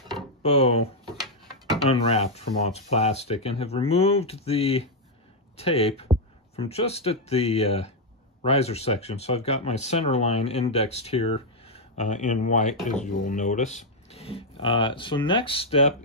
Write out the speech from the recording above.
bow unwrapped from all its plastic and have removed the tape from just at the riser section. So I've got my center line indexed here in white, as you will notice. So next step